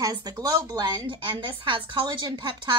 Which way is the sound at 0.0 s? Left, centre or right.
Right.